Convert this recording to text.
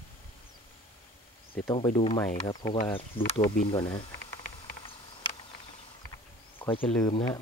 เดี๋ยวต้องไปดูใหม่ครับ เพราะว่าดูตัวบินก่อนนะฮะ ค่อยจะลืมนะฮะ